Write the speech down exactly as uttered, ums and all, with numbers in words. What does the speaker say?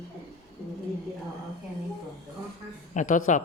เอาเอาแค่นี้ก่อนก็ได้ อ่ะทดสอบ